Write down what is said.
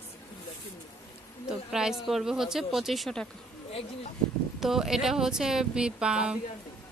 তো প্রাইস পড়বে হচ্ছে 2500 টাকা। তো এটা হচ্ছে।